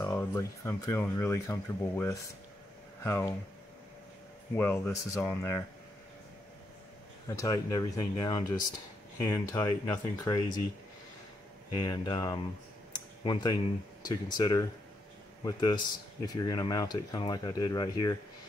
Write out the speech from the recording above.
Solidly. I'm feeling really comfortable with how well this is on there. I tightened everything down, just hand tight, nothing crazy. And one thing to consider with this, if you're going to mount it kind of like I did right here,